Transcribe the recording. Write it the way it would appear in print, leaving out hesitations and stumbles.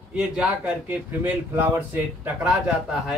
ये जा करके फीमेल फ्लावर से टकरा जाता है।